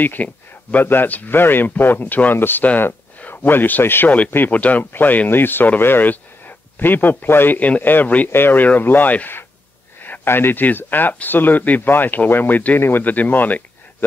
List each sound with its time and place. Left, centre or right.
0.0 s a man's voice: left
4.5 s speech: left